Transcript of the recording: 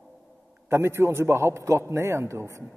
damit wir uns überhaupt Gott nähern dürfen.